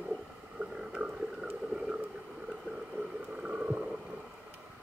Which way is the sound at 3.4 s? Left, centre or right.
Centre.